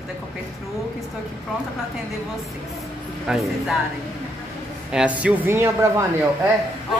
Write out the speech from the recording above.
Da Coopertruque, estou aqui pronta para atender vocês. Se precisarem. É a Silvinha Abravanel, é?